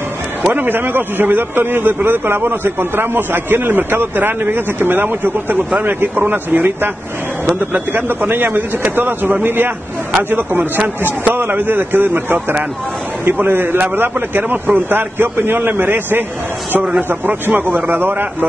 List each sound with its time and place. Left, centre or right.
0.5 s a man's voice: right
7.9 s a man's voice: right
10.3 s a man's voice: right